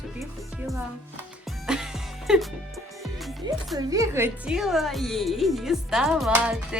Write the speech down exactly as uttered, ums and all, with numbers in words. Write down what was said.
Собі хотіла. І собі хотіла її діставати.